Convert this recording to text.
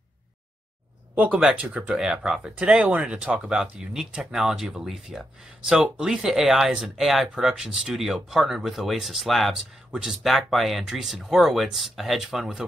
Welcome back to Crypto AI Prophet. Today I wanted to talk about the unique technology of Alethea. So Alethea AI is an AI production studio partnered with Oasis Labs, which is backed by Andreessen Horowitz, a hedge fund with over